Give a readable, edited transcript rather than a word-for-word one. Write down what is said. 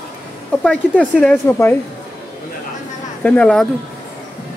Ô pai, que tecido é esse, meu pai? Canelado. Canelado.